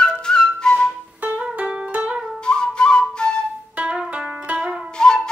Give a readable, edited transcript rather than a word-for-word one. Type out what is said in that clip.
(no speech)